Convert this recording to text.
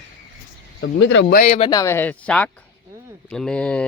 તો મિત્રો, બે બનાવે છે શાક અને.